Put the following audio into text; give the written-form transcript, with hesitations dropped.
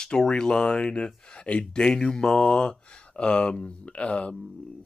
Storyline, a denouement.